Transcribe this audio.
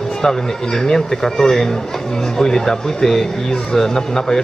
Представлены элементы, которые были добыты на поверхности.